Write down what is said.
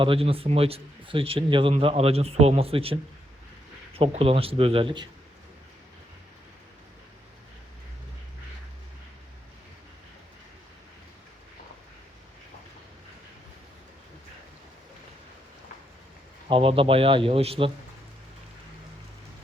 Aracın ısınması için, yazında aracın soğuması için çok kullanışlı bir özellik. Havada bayağı yağışlı.